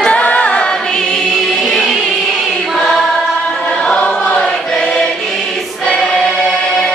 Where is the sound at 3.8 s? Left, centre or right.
Left.